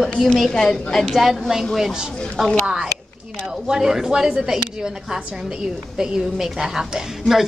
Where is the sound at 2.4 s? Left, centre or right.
Centre.